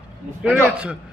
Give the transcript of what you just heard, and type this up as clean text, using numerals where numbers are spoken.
Ajo.